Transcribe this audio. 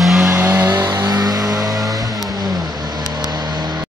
(no speech)